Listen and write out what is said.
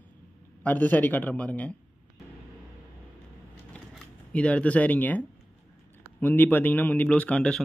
அடுத்த சாரீ காட்டுறேன் பாருங்கள். இது அடுத்த சாரீங்க. முந்தி பார்த்தீங்கன்னா முந்தி ப்ளவுஸ் கான்ட்ராஸ்ட்.